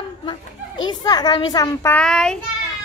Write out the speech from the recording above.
Isa kami sampai.